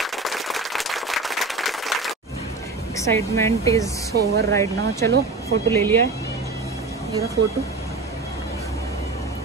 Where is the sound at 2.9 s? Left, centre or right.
Centre.